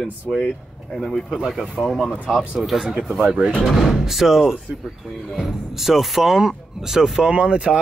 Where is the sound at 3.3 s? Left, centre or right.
Right.